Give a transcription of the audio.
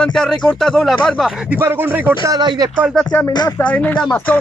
Te ha recortado la barba, disparo con recortada y de espaldas te amenaza en el Amazonas.